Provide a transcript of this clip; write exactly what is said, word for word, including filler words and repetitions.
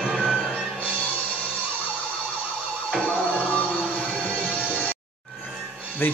They